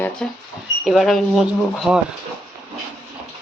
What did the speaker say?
গেছে, এবার আমি মুছবো ঘর।